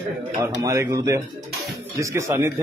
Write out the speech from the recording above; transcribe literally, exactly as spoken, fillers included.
और हमारे गुरुदेव जिसके सानिध्य।